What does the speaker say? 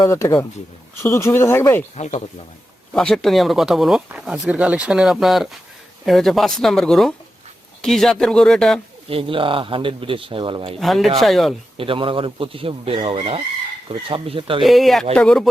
হাজার টাকা। জি ভাই। সুযোগ সুবিধা থাকবে? হালকা পাতলা ভাই। পাশেরটা নিয়ে আমরা কথা বলবো। আজকের কালেকশনের আপনার এটা হচ্ছে 5 নাম্বার গরু। কি জাতের গরু এটা? এগুলা 100 বিটের সাইওয়াল ভাই। 100 সাইওয়াল। এটা মনে করেন 25-এ বের হবে না, তবে 26-এর এই একটা গরু।